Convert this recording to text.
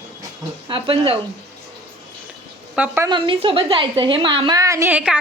आपण जाऊ. Papa mummy सोबत जायचं. हे मामा आणि हे.